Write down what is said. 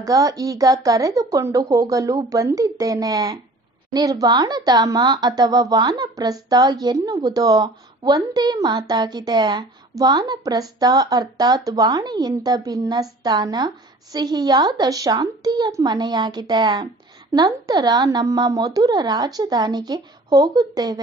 ಈಗ ಕರೆದುಕೊಂಡು ಹೋಗಲು ಬಂದಿದ್ದೇನೆ. ನಿರ್ವಾಣಧಾಮ ಅಥವಾ ವಾನಪ್ರಸ್ಥ ಎನ್ನುವುದು ಒಂದೇ ಮಾತಾಗಿದೆ. ವಾನಪ್ರಸ್ಥ ಅರ್ಥಾತ್ ವಾಣಿಯಿಂದ ಭಿನ್ನ ಸ್ಥಾನ, ಸಿಹಿಯಾದ ಶಾಂತಿಯ ಮನೆಯಾಗಿದೆ. ನಂತರ ನಮ್ಮ ಮಧುರ ರಾಜಧಾನಿಗೆ ಹೋಗುತ್ತೇವೆ.